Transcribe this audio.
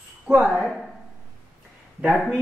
square. That means